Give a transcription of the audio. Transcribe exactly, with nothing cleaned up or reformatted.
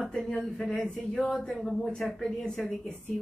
Tenido diferencias. Yo tengo mucha experiencia de que si